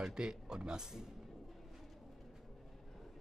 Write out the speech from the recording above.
れております。